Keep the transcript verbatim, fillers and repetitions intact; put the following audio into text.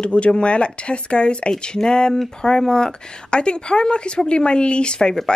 Affordable gym wear, like Tesco's, H and M, Primark. I think Primark is probably my least favourite, but